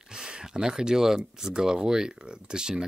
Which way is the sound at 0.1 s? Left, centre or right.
Right.